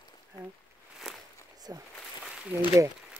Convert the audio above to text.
그래서 이게 이제